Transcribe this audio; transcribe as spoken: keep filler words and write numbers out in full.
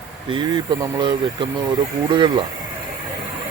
T V ഇപ്പം നമ്മൾ വെക്കുന്ന ഓരോ കൂടുകളിലാണ്.